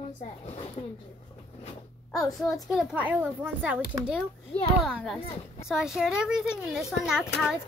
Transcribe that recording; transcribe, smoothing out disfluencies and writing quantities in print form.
Ones that I can do. Oh, so let's get a pile of ones that we can do? Yeah. Hold on, guys. So I shared everything in this one. Now Callie's